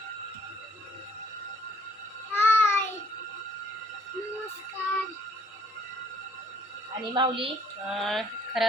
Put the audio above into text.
हाय, नमस्कार. आणि माऊली खरं.